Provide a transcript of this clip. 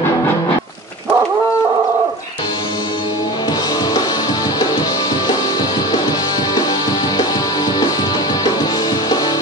(no speech)